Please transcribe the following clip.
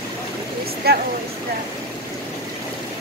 Isda oh, isda.